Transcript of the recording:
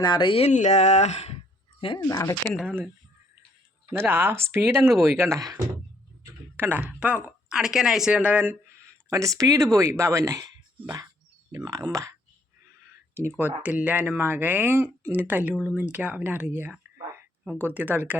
അറിയില്ല. അടയ്ക്കണ്ടാന്ന്. എന്നാലും ആ സ്പീഡ് അങ്ങ് പോയി. കണ്ട കണ്ട, അപ്പോൾ അടയ്ക്കാനയച്ചു കണ്ടവൻ അവന്റെ സ്പീഡ് പോയി. ബാ പൊന്നെ, ബാ, എന്റെ മകൻ ബാ. ഇനി കൊത്തില്ല എന്റെ മകൻ, ഇനി തല്ലുള്ളൂന്ന് എനിക്ക് അവനറിയാം. അവൻ കൊത്തി തടുക്കാൻ.